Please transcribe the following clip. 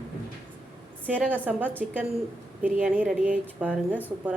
சீரக சம்பா chicken biryani ready ஆயிடுச்சு பாருங்கள். சூப்பராக.